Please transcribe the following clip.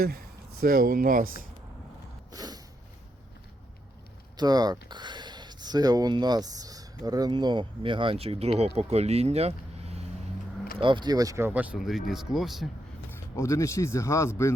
Це у нас. Так, це у нас Renault Меганчик другого покоління. Автівочка, бачите, на рідній скло всі. 1,6 газ, бензин.